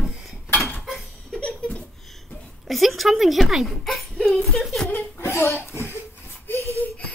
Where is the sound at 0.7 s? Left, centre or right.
Centre.